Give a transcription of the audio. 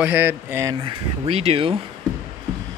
Go ahead and redo.